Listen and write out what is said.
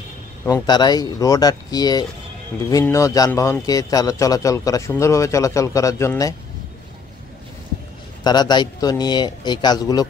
এবং তারাই রোড আটকিয়ে বিভিন্ন যানবাহনকে চলাচল করা, সুন্দরভাবে চলাচল করার জন্যে তারা দায়িত্ব নিয়ে এই কাজগুলো।